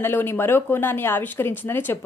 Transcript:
తనలోని మరో కోణాన్ని ఆవిష్కరించిందని చెప్పొచ్చు.